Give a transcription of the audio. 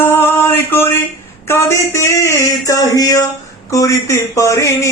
করে কাঁদিতে চাহিয়া করিতে পারিনি।